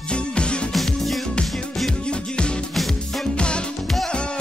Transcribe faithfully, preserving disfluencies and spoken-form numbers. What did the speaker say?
You, you, you, you, you, you, you, you, you, you, my love.